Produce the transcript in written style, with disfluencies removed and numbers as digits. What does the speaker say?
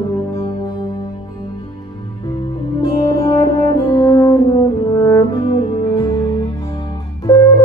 (no speech)